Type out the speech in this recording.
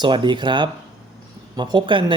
สวัสดีครับ มาพบกันใน